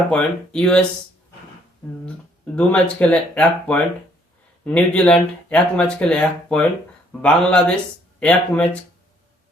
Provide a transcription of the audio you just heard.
Point, US 2 match খেলে 1 point, New Zealand 1 match খেলে 1 point, Bangladesh 1 match.